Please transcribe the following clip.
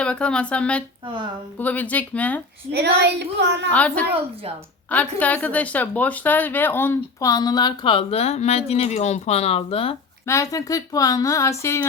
Bakalım Hasan Mert Tamam. bulabilecek mi? Ben o Şimdi ben 50 puanı bunu alacağım. Artık arkadaşlar boşlar ve 10 puanlılar kaldı. Mert yine bir 10 puan aldı. Mert'in 40 puanı, Asya'nın.